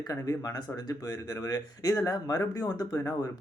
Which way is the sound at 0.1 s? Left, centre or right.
Left.